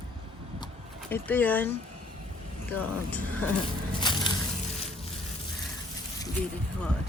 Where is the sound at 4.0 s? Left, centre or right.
Centre.